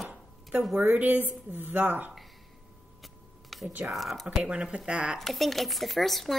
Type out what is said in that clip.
The word is the. Good job. Okay, we're going to put that. I think it's the first one.